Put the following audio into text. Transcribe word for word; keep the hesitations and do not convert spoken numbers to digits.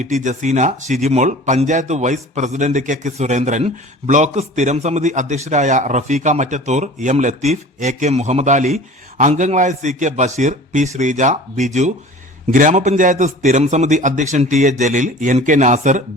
T Jaseena, Shijimol, panchayat vice president K K Surendran, block സ്ഥിരം സമിതി അധ്യക്ഷരായ Rafiqa Mattathur, M Latheef, A K Muhammad Ali, അംഗങ്ങളായ C K Basheer, P Sreeja, Biju, ഗ്രാമപഞ്ചായത്ത് സ്ഥിരം സമിതി അധ്യക്ഷൻ T A Jaleel, N K Nasar.